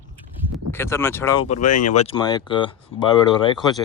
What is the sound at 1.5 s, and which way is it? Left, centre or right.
Speech, left.